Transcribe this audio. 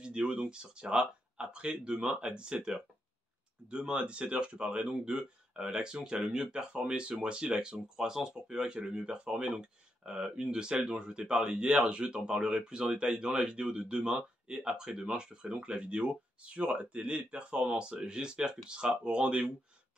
Vidéo donc qui sortira après demain à 17h. Demain à 17h, je te parlerai donc de l'action qui a le mieux performé ce mois-ci, l'action de croissance pour PEA qui a le mieux performé, donc une de celles dont je t'ai parlé hier. Je t'en parlerai plus en détail dans la vidéo de demain et après-demain, je te ferai donc la vidéo sur Téléperformance. J'espère que tu seras au rendez-vous.